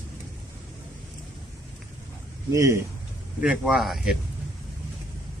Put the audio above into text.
นี่เรียกว่าเห็ด